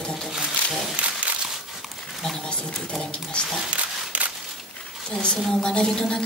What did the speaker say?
だと思って学ばせていただきました。ただその学びの中